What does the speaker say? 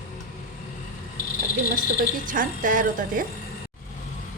अगदी मस्तपैकी छान तयार होतात हे.